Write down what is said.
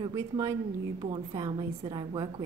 With my newborn families that I work with,